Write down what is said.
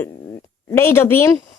레이저 빔.